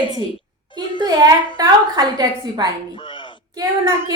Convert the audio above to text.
কিন্তু একটাও খালি ট্যাক্সি পাইনি। কেউ না কেউ।